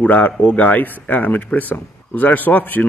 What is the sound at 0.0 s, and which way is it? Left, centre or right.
Speech, left.